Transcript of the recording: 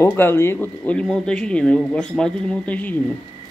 Ou galego ou limão tangerina. Eu gosto mais do limão tangerina.